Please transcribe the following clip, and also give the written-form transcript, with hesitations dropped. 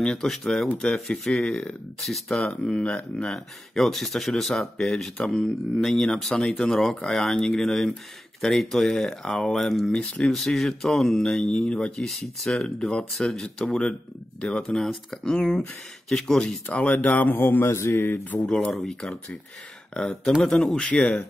Mě to štve u té FIFA 300, ne, ne, jo, 365, že tam není napsaný ten rok a já nikdy nevím, který to je, ale myslím si, že to není 2020, že to bude 19. Těžko říct, ale dám ho mezi 2dolarové karty. Tenhle ten už je.